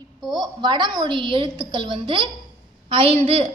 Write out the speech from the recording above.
இப்போது வடமொழி எழுத்துக்கள் வந்து 5.